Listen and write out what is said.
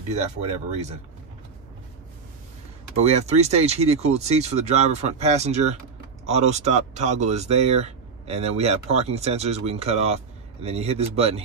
Do that for whatever reason. But we have 3-stage heated cooled seats for the driver, front passenger. Auto stop toggle is there. And then we have parking sensors we can cut off. And then you hit this button.